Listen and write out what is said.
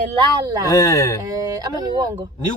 Lala. Eh, ama ni uongo? Ni.